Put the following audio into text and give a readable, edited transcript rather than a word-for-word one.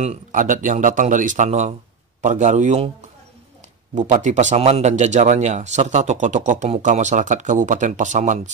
Adat yang datang dari Istana Pagaruyung, Bupati Pasaman dan jajarannya, serta tokoh-tokoh pemuka masyarakat Kabupaten Pasaman.